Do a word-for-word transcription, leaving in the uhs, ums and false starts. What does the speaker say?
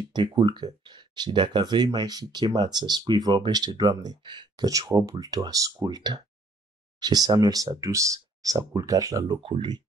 Te culcă. Și dacă vei mai fi chemat să spui, vorbește, Doamne, căci robul tău ascultă. Și Samuel s-a dus, s-a culcat la locul lui.